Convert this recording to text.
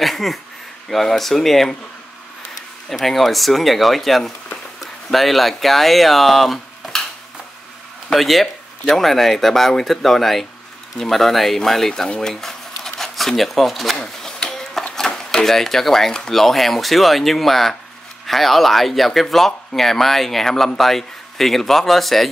Rồi ngồi xuống đi em. Em hãy ngồi xuống và gói cho anh. Đây là cái đôi dép giống này này, tại ba Nguyên thích đôi này, nhưng mà đôi này Miley tặng Nguyên sinh nhật phải không? Đúng rồi. Thì đây cho các bạn lộ hàng một xíu thôi, nhưng mà hãy ở lại vào cái vlog ngày mai, ngày 25 tây, thì cái vlog đó sẽ.